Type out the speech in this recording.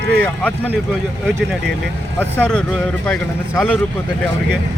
ಆತ್ಮನಿರ್ಭರ ಯೋಜನೆ ಅಡಿಯಲ್ಲಿ 10,000 ರೂಪಾಯಿಗಳನ್ನು ಸಾಲ ರೂಪದಲ್ಲಿ ಅವರಿಗೆ.